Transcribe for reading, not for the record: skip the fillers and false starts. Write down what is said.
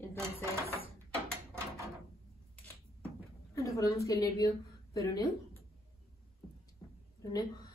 Entonces, recordemos que el nervio peroneo.